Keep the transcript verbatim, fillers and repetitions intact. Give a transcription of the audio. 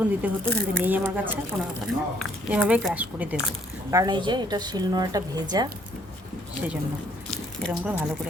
দিতে হতো, কিন্তু নেই আমার কাছে, কোনো ব্যাপার না, এভাবেই ক্রাশ করে দেবো। কারণ এই যে এটা শিলনোড়াটা ভেজা, সেই জন্য এরকম করে ভালো করে।